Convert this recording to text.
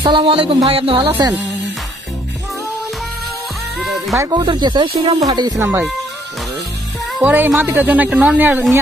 আসসালামু আলাইকুম ভাই, আপনি ভালো আছেন? ভাই কবুতর কি আছে? শ্রীরামপুর হাটে গেছিলাম ভাই, পরে এই মাটিটার জন্য একটা নর নিয়ে।